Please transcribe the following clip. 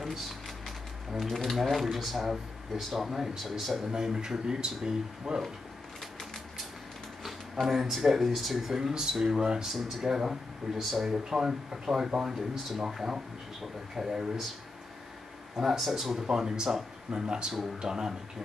And then within there we just have this dot name. So we set the name attribute to be world. And then to get these two things to sync together, we just say apply bindings to knockout, which is what the KO is. And that sets all the bindings up, and then that's all dynamic.